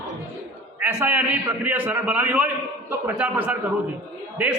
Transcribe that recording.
એસઆઈઆરની પ્રક્રિયા સરળ બનાવવી હોય તો પ્રચાર પ્રસાર કરવો જોઈએ. દેશ.